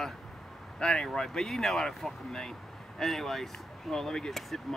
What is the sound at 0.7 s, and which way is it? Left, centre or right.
Speech, centre.